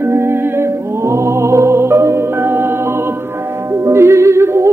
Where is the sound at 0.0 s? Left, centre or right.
Right.